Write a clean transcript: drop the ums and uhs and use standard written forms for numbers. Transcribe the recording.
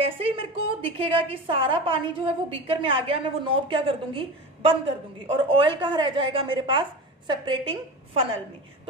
जैसे ही मेरे को दिखेगा कि सारा पानी जो है वो बीकर में आ गया, मैं वो नॉब क्या कर दूंगी, बंद कर दूंगी, और ऑयल कहाँ रह जाएगा मेरे पास, सेपरेटिंग फनल में। तो